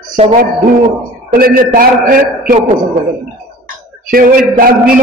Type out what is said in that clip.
সবর দূর বলে যে তার কেউ পছন্দ করে না। সে ওই ডাস্টবিন।